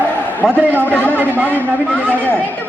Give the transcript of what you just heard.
மதுரை மாவட்டம் விளாங்குடி மாவீர் நவீன் நினைவாக.